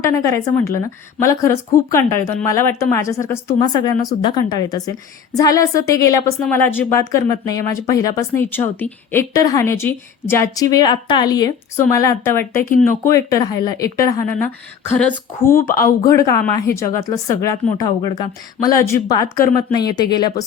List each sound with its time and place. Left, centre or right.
0.0 s a woman's voice: centre
12.6 s speech: left
13.1 s a woman's voice: centre
15.5 s speech: left
16.0 s a woman's voice: centre